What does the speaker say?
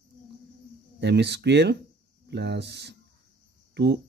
M square plus two.